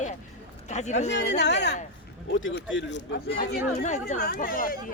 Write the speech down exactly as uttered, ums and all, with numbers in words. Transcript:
가지런하게. 어디 그 뒤를 가지런하게 그잖아. 봐봐.